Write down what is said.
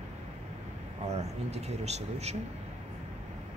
Our indicator solution.